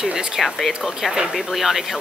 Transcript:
To this cafe. It's called Cafe Biblionica.